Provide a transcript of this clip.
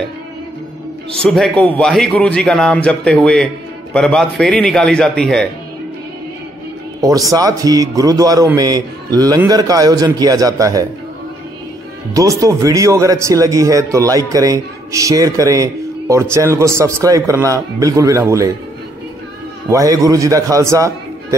सुबह को वाहिगुरु जी का नाम जपते हुए प्रभात फेरी निकाली जाती है और साथ ही गुरुद्वारों में लंगर का आयोजन किया जाता है। दोस्तों, वीडियो अगर अच्छी लगी है तो लाइक करें, शेयर करें और चैनल को सब्सक्राइब करना बिल्कुल भी ना भूलें। वाहेगुरु जी दा खालसा।